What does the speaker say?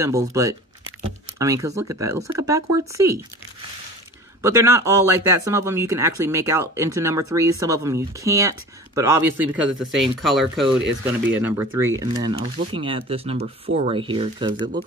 Symbols, but I mean, because look at that. It looks like a backward C. But they're not all like that. Some of them you can actually make out into number 3s. Some of them you can't. But obviously, because it's the same color code, it's going to be a number 3. And then I was looking at this number 4 right here because it looks